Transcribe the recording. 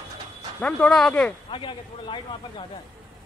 Ma'am थोड़ा आगे। आगे आगे, थोड़ा लाइट वहाँ पर ज़्यादा है।